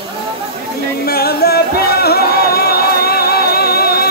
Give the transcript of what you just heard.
میں پیا۔